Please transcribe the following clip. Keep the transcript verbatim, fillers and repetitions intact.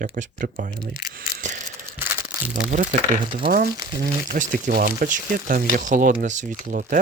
Якось припаяний. Добре, таких два. Ось такі лампочки. Там є холодне світло,